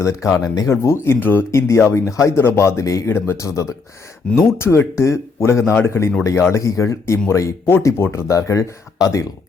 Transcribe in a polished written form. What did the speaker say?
அதற்கான நிகழ்வு இன்று இந்தியாவின் ஹைதராபாத்திலே இடம்பெற்றிருந்தது. 108 உலக நாடுகளினுடைய அழகிகள் இம்முறை போட்டி போட்டிருந்தார்கள். அதில்